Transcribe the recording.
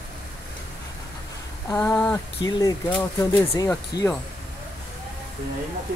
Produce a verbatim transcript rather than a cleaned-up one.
Ah, que legal. Tem um desenho aqui, ó. Tem aí.